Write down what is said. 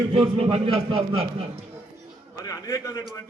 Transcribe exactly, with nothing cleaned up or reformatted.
Force లో పనిచేస్తా ఉన్నారు. మరి అనేకమైనటువంటి.